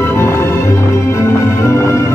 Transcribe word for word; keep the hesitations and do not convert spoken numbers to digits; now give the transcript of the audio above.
(no speech)